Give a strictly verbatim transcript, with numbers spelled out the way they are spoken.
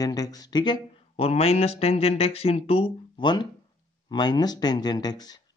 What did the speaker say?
X, ठीक है, और minus tangent x into one minus tangent x।